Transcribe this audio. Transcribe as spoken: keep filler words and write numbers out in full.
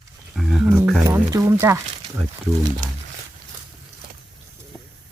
อ่าเอาไข่ สามจูมจ้ะ เอาจูมบาน